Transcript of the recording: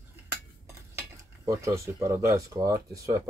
Počeo si paradajz kvariti sve.